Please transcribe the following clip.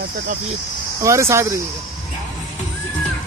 रास्ता काफ़ी, हमारे साथ रहिएगा।